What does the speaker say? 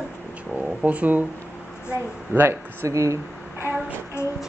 그렇죠. 호수. Lake. Lake 쓰기. L A.